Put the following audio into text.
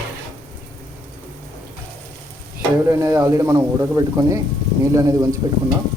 సేవలు అనేది ఆల్రెడీ మనం ఉడకబెట్టుకొని నీళ్ళు అనేది వంచి పెట్టుకున్నాం.